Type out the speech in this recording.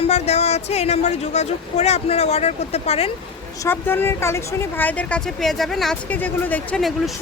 Number দেওয়া আছে, এই নাম্বারে যোগাযোগ করে আপনারা অর্ডার করতে পারেন। সব ধরনের কালেকশনই ভাইদের কাছে পেয়ে যাবেন। আজকে যেগুলো দেখছেন এগুলো।